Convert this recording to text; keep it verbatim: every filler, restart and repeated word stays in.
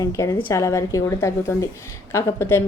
సంఖ్య అనేది చాలా వరకు కూడా తగ్గుతుంది. కాకపోతే.